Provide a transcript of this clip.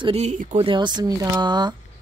들이 입고되었습니다.